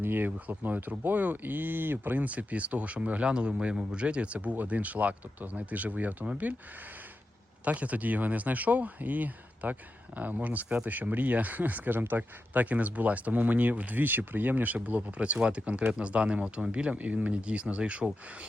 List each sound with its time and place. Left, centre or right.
0.0 s speech: right
0.3 s speech: right
7.6 s speech: right